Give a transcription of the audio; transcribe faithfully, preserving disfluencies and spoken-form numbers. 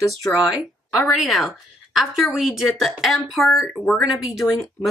this dry. Alrighty now, after we did the M part, we're gonna be doing